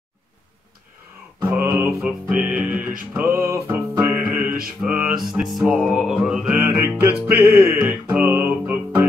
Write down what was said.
Puffer fish, puffer fish, first it's small, then it gets big. Puffer.